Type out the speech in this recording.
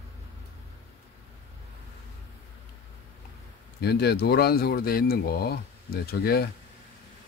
현재 노란색으로 되어 있는 거, 네, 저게.